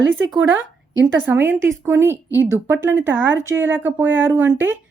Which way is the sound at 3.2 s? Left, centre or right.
Right.